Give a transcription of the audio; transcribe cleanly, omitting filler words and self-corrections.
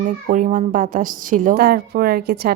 অনেক পরিমাণ বাতাস ছিল। তারপর আর কি।